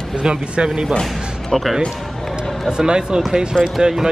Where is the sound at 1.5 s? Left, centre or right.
Centre.